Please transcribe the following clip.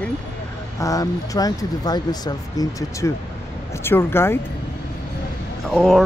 I'm trying to divide myself into two, a tour guide or